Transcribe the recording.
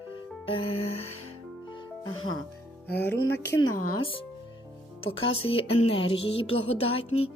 Ага, руна Кеназ показує енергії благодатні.